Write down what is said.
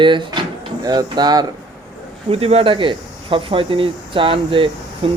তার প্রতিভাটাকে সবসময় তিনি চান যে সুন্দর।